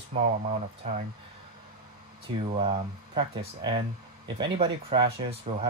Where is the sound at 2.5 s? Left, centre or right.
Centre.